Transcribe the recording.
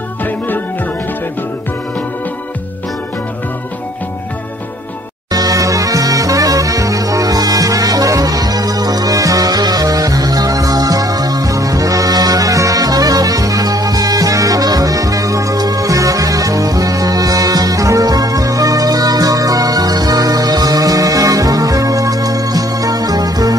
ተይ ምነው ተይ ምነው ዝምታው ምንድነው?